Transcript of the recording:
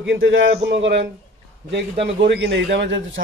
কিনতে যায় মনে করেন যে দামে গরু কিনে এই দামে যদি।